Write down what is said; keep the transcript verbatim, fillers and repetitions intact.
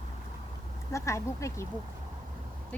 แล้วขาย book ได้กี่ book?